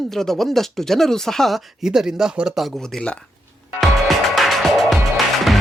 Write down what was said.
ಆಂಧ್ರದ ಒಂದಷ್ಟು ಜನರು ಸಹ ಇದರಿಂದ ಹೊರತಾಗುವುದಿಲ್ಲ.